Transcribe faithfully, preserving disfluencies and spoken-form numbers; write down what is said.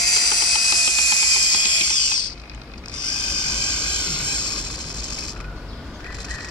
(no speech)